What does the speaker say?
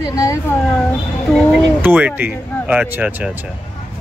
देना है 2 280. अच्छा.